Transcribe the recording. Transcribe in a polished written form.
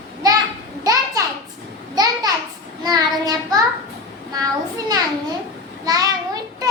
Don't touch, don't touch" എന്ന് പറഞ്ഞപ്പോ മൗസിനെ അങ്ങ് ലയൺ അങ്ങ് വിട്ട്.